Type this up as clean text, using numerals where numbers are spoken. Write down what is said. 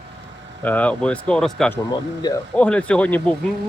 Обов'язково розкажемо. Огляд сьогодні був.